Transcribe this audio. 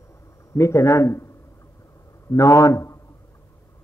มิฉะนั้น นอน